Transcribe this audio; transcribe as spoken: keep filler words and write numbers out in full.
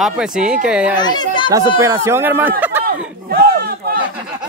Ah, pues sí, que la superación, hermano.